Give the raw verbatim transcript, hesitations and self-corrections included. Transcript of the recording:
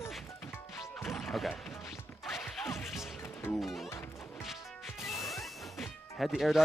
Okay. Ooh. Had the air dodge.